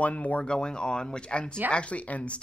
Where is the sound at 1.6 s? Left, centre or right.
Right.